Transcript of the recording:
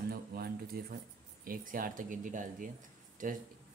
हमने 1 2 3 4 1 से 8 तक गिनती डाल दी है। तो।